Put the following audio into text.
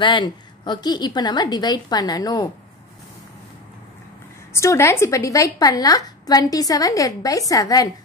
Okay, இப்போ நம்ம divide பண்ணணும். ஸ்டூடெண்ட்ஸ், இப்போ டிவைட் பண்ணலாம். 27 divide by 7.